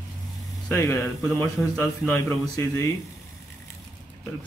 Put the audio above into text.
Isso aí, galera. Depois eu mostro o resultado final aí pra vocês aí. Espero que